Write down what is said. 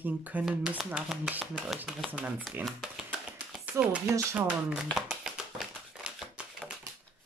Können, müssen aber nicht mit euch in Resonanz gehen. So, wir schauen.